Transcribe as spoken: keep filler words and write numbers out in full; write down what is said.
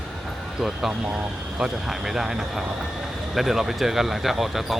ตรวจตมก็จะถ่ายไม่ได้นะครับ แล้วเดี๋ยวเราไปเจอกันหลังจากออกจากต